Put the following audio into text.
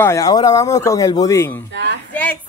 Vaya, ahora vamos con el budín.